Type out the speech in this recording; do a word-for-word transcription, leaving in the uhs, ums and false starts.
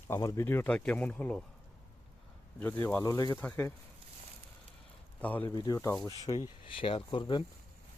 আমার ভিডিওটা কেমন হলো? যদি ভালো লেগে থাকে তাহলে ভিডিওটা অবশ্যই শেয়ার করবেন।